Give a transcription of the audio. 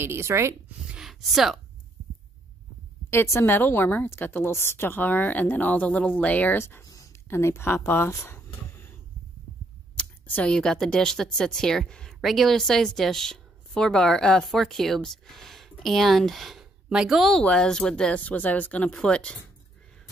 80s, right? So it's a metal warmer. It's got the little star and then all the little layers, and they pop off. So you've got the dish that sits here, regular size dish, four cubes. And my goal was with this was I was going to put